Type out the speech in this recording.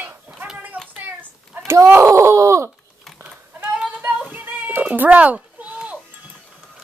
I'm running upstairs. Go! I'm out on the balcony! Bro. Cool.